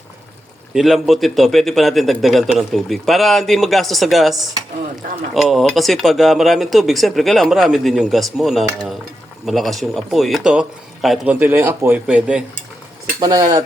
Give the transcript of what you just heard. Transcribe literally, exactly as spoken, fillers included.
Yung lambot ito, pwede pa natin dagdagan to ng tubig. Para hindi magastos sa gas. Oo, tama. Oo, kasi pag ah, maraming tubig, siyempre kailangan marami din yung gas mo na ah, malakas yung apoy. Ito, kahit konti lang yung apoy, pwede. Tikman na nga natin.